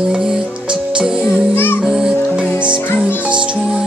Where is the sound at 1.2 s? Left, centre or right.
Left.